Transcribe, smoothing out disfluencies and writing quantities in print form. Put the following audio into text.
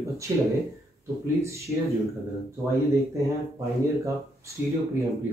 अच्छी लगे तो प्लीज़ शेयर जरूर कर देना। तो आइए देखते हैं पायनियर का stereo pre amplifier.